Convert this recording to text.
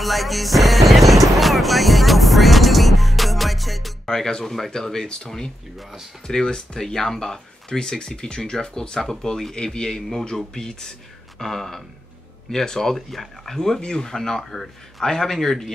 Like it's energy. He ain't no friend to me. Alright guys, welcome back to Elevate. It's Tony. You Ross. Today we listen to Yamba 360 featuring Drefgold, Sapabully, AVA, Mojo Beats. Yeah, so who have you not heard? I haven't heard.